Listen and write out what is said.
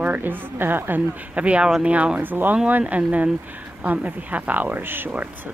Is and every hour on the hour is a long one, and then every half hour is short. So.